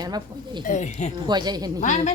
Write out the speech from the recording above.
มาผัวยาย เออ ผัวยายเห็น มาแม่